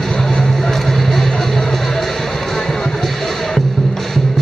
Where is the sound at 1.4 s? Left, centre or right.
Centre.